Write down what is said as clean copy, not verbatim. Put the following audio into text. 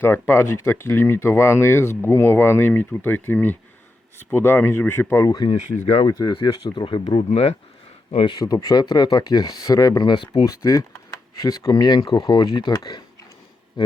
Tak, padzik taki limitowany z gumowanymi tutaj tymi spodami, żeby się paluchy nie ślizgały. To jest jeszcze trochę brudne. No jeszcze to przetrę, takie srebrne spusty. Wszystko miękko chodzi, tak.